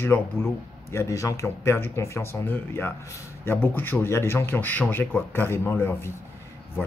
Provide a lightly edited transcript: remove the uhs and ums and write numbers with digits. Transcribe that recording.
Leur boulot. Il y a des gens qui ont perdu confiance en eux. Il y a beaucoup de choses. Il y a des gens qui ont changé quoi, carrément leur vie. Voilà.